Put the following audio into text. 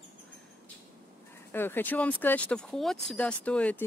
Хочу вам сказать, что вход сюда стоит